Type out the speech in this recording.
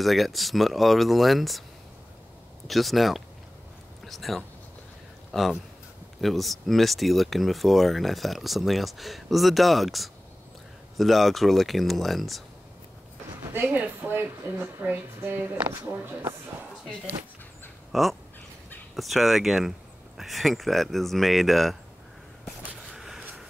I got smut all over the lens just now. Just now. It was misty looking before, and I thought it was something else. It was the dogs. The dogs were licking the lens. They had a float in the parade today that was gorgeous. Who did? Well, let's try that again. I think that is made.